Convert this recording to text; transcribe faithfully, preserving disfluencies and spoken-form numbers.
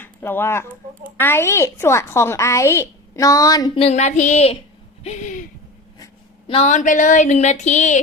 เราว่า ไอซ์ส่วนของไอซ์นอนหนึ่งนาที นอนไปเลยหนึ่งนาที